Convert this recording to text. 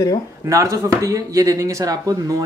Narzo 50 है, ये दे देंगे सर आपको 9।